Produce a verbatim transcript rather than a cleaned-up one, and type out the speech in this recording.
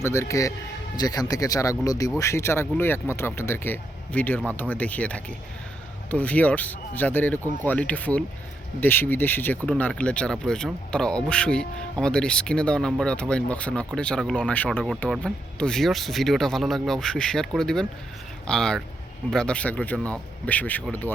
আপনাদেরকে যেখান থেকে চারাগুলো দিব সেই চারাগুলোই একমাত্র আপনাদেরকে ভিডিওর মাধ্যমে দেখিয়ে থাকি। তো ভিউয়ার্স, যাদের এরকম কোয়ালিটিফুল দেশি বিদেশি যে কোনো নারকেলের চারা প্রয়োজন, তারা অবশ্যই আমাদের স্ক্রিনে দেওয়া নাম্বারে অথবা ইনবক্সে নক করে চারাগুলো অনায়াসে অর্ডার করতে পারবেন। তো ভিউয়ার্স, ভিডিওটা ভালো লাগলে অবশ্যই শেয়ার করে দিবেন আর ব্রাদার্স এগ্রোর জন্য বেশি বেশি করে দোয়া।